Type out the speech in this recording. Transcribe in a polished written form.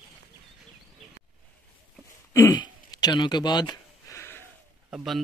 चनों के बाद अब बंद।